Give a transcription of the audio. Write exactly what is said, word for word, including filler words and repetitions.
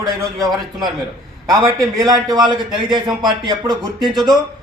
కూడా ఈరోజు వ్యవహరిస్తున్నారు మీరు. కాబట్టి మీలాంటి వాళ్ళకి తెలుగుదేశం పార్టీ ఎప్పుడు గుర్తించదు.